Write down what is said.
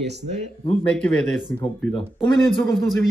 Essen, ne? Und Mecki Wettessen kommt wieder. Und wenn ihr in Zukunft unsere